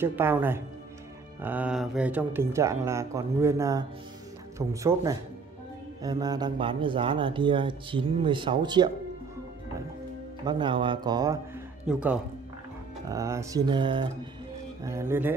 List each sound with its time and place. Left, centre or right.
0.0 s speech: centre
10.4 s speech: centre